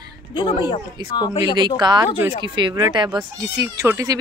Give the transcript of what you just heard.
तो इसको मिल गई कार जो इसकी फेवरेट है। बस जिसी छोटी सी।